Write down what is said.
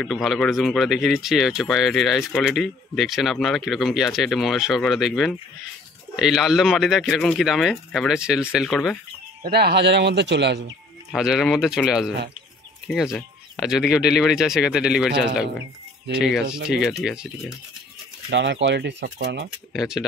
একটু ভালো করে জুম করে দেখিয়ে দিচ্ছি। এ হচ্ছে পায়রাটির রাইস কোয়ালিটি, দেখছেন আপনারা কীরকম কী আছে, এটা মনে করে দেখবেন। এই লালদম মাটিটা কীরকম কী দামে অ্যাভারেজ সেল করবে? এটা হাজারের মধ্যে চলে আসবে। হাজারের মধ্যে চলে আসবে, হ্যাঁ। ঠিক আছে। আর যদি কেউ ডেলিভারি চায় সেক্ষেত্রে ডেলিভারি চার্জ লাগবে। ঠিক আছে, ঠিক আছে, ঠিক আছে, ঠিক আছে। ডানার কোয়ালিটি সব করানো। এ হচ্ছে।